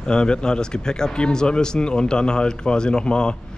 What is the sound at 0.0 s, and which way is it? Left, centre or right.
A man's voice, left.